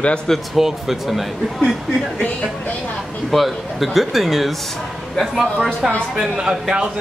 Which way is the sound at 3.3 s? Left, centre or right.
Centre.